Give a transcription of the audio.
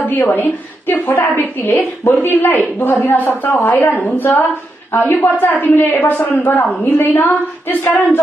दियो भने त्यो फटा व्यक्तिले भोलि तिमीलाई दुःख दिन सक्छ, हैरान हुन्छ, यो बच्चा तिमीले एबर्सन गराउनु मिल्दैन। त्यसकारण।